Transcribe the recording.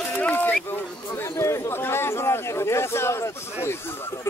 Telewizja, bo człowieku.